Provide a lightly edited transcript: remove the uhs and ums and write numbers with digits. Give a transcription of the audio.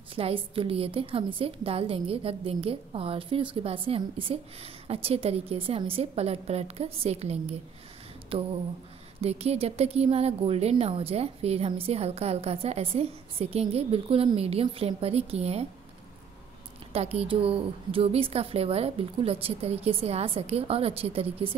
Slice जो लिए थे हम इसे डाल देंगे, रख देंगे और फिर उसके बाद से हम इसे अच्छे तरीके से हम इसे पलट पलट कर सेक लेंगे। तो देखिए जब तक ये हमारा गोल्डन ना हो जाए फिर हम इसे हल्का हल्का सा ऐसे सेकेंगे। बिल्कुल हम मीडियम फ्लेम पर ही किए हैं ताकि जो भी इसका फ्लेवर है बिल्कुल अच्छे तरीके से आ सके और अच्छे तरीके से।